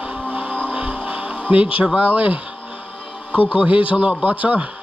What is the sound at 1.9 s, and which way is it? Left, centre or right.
Speech, right.